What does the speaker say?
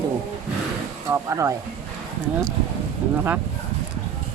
ดู กรอบอร่อย เห็นไหมคะ